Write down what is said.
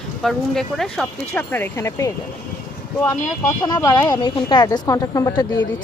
বা রুম ডেকোরের সব কিছু আপনারা এখানে পেয়ে যাবেন। তো আমি আর কথা না বাড়াই, আমি এখানকার অ্যাড্রেস কন্ট্যাক্ট নাম্বারটা দিয়ে দিচ্ছি।